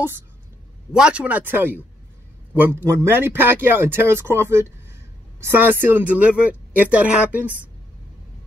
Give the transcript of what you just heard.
Watch when I tell you. When Manny Pacquiao and Terence Crawford sign, seal, and deliver, if that happens,